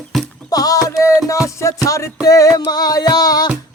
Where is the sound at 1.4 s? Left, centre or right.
Left.